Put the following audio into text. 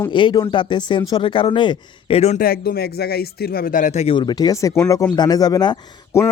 এই ড্রোনটাতে সেন্সরের কারণে এই ড্রোনটা একদম এক জায়গায় স্থিরভাবে দাঁড়িয়ে থেকে উড়বে, ঠিক আছে? কোনো রকম ডানে যাবে না, কোনো।